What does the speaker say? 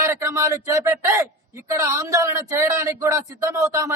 కార్యక్రమాలు చేపట్టి ఇక్కడ ఆందోళన చేయడానికి కూడా సిద్ధమవుతామని.